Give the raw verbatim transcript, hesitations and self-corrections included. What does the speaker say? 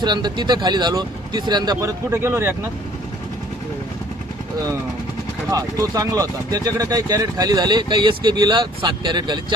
दुसऱ्यांदा तिथं खाली झालो. तिसऱ्यांदा परत कुठे गेलो रे एकनाथ? अं, हा, तो चांगला होता. त्याच्याकडे काही कॅरेट खाली झाले, काही एस के ला सात कॅरेट खाली.